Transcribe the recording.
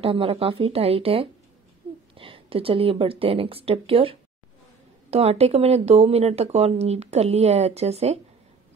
हमारा काफ़ी टाइट है। तो चलिए बढ़ते हैं नेक्स्ट स्टेप की ओर। तो आटे को मैंने 2 मिनट तक और नीड कर लिया है अच्छे से।